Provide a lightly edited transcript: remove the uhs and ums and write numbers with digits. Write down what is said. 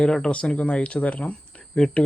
Address എനിക്കൊന്ന് അയച്ചു തരണം. വീട്ടു.